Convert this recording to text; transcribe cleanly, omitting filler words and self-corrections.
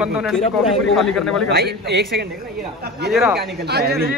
बंदों ने इनकी कॉफी पूरी खाली करने वाली कर दी। भाई एक सेकंड देखना, ये रहा, ये रहा। क्या निकल गया?